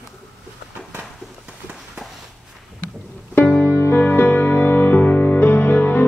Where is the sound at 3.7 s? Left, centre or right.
Left.